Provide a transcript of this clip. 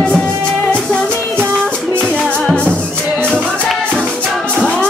Amigas mías.